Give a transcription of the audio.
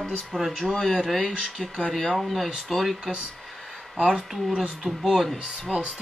Pradžioje reiškė kariauną istorikas Artūras Dubonis.